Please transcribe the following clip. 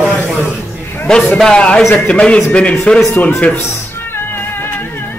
بص بقى، عايزك تميز بين ال first وال fifth.